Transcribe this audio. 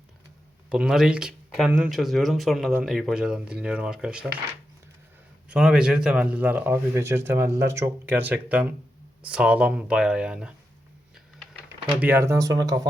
Bunları ilk kendim çözüyorum. Sonradan Eyüp Hoca'dan dinliyorum arkadaşlar. Sonra beceri temelliler. Abi beceri temelliler çok gerçekten sağlam baya yani. Sonra bir yerden sonra kafam